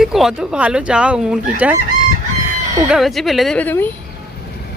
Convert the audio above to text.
কত ভালো যাও মুরগিটা, পোকা বেঁচে ফেলে দেবে তুমি।